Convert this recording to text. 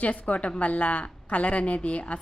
చేసుకోవటం వల్ల కలర్ అనేది.